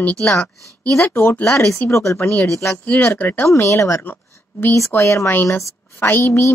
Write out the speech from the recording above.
பண்ணிக்கலாம். இதை டோட்டலாக ரெசிப்ரோக்கல் பண்ணி எழுதிக்கலாம். கீழே இருக்கிற டேர்ம் மேலே வரணும். B square minus 5b.